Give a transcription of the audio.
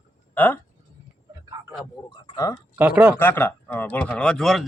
হ্যাঁ? কাঁকড়া, বড় কাঁকড়া। হ্যাঁ? কাঁকড়া? কাঁকড়া, হ্যাঁ, বড় কাঁকড়া। জোয়ার।